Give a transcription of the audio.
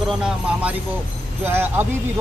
Corona महामारी को जो है अभी भी।